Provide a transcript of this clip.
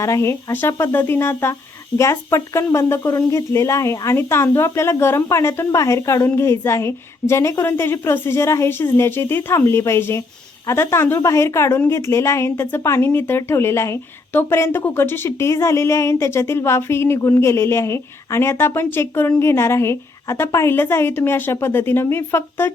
आहे. अशा पद्धतीनं आता गॅस पटकन बंद करून घेतलेला आहे आणि तांदूळ आपल्याला गरम पाण्यातून बाहेर काढून घ्यायचा आहे, जेणेकरून त्याची प्रोसिजर आहे शिजण्याची ती थांबली पाहिजे. आता तांदूळ बाहेर काढून घेतलेला आहे आणि त्याचं पाणी नितळत ठेवलेलं आहे. तोपर्यंत कुकरची शिट्टीही झालेली आहे आणि त्याच्यातील वाफही निघून गेलेली आहे. आणि आता आपण चेक करून घेणार आहे. आता पाहिलंच आहे तुम्ही, अशा पद्धतीनं मी फक्त